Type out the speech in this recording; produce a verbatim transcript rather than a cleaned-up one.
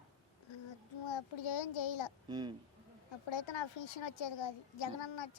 ఆ, అప్పుడు ఏం చేయలే. ఉమ్. అప్పుడైతే నాకు పెన్షన్ వచ్చేది కాదు. జగనన్న.